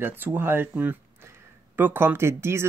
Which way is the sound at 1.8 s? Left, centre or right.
Right.